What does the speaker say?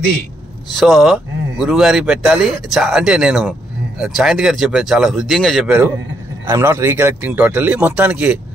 So గురువుగారికి పెట్టాలి. అంటే నేను చాగంటి గారు చెప్పారు, చాలా హృదయంగా చెప్పారు. I'm not recollecting totally. మొత్తానికి.